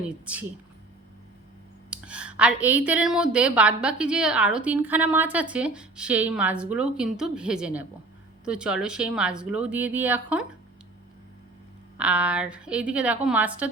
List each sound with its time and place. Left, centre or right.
1.9 s a woman's voice: centre
11.9 s a woman's voice: centre